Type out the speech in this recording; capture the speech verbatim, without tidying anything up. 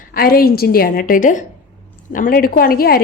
അര ഇഞ്ചിന്റെയാണ് കേട്ടോ ഇത്. നമ്മൾ എടുക്കുവാണെങ്കിൽ അര.